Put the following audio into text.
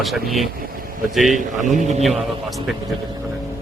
আশা নিয়ে বা যেই আনন্দ নিয়ে ওনারা বাঁচতেন নিজেদের জীবনে।